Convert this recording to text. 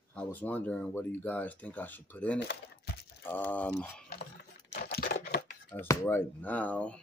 I was wondering, what do you guys think I should put in it? As of right now,